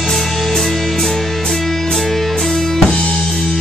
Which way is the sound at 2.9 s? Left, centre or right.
Left.